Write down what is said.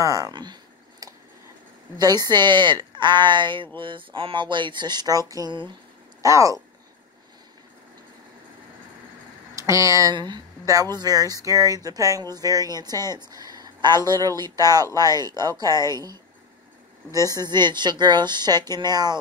They said I was on my way to stroking out. And that was very scary. The pain was very intense. I literally thought, like, okay, this is it. Your girl's checking out.